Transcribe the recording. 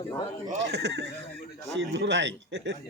Sidurai.